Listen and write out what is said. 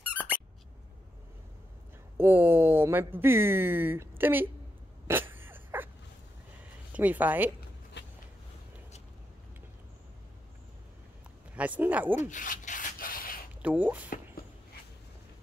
Oh, mein Baby. Timmy. Timmy Fei. Was ist denn da oben? Doof.